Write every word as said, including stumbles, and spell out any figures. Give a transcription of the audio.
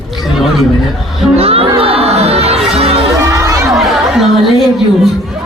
ร้องดีไหมเนี่ย รอเลขอยู่